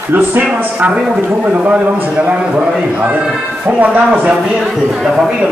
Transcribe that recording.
Los temas arriba de cómo compadre, vamos a calarle por ahí. A ver, ¿cómo andamos de ambiente? La familia.